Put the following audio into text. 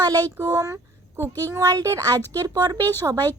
আলাইকুম। কুকিং ওয়ার্ল্ডের আজকের পর্বে সবাই।